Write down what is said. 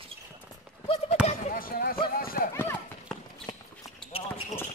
Naša, naša, naša.